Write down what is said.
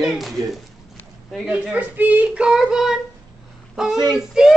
Game did you get? There you go, Need for Speed Carbon. Let's see.